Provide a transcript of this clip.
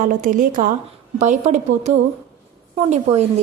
తెలియక భయపడిపోతూ ఉండిపోయింది.